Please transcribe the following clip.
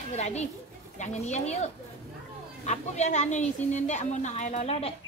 Tadi, jangan dia yuk. Apo biasonyo isine, Dek, amun nak air loloh, Dek?